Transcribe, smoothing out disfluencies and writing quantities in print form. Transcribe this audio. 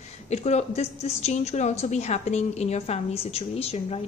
It could this change could also be happening in your family situation, right?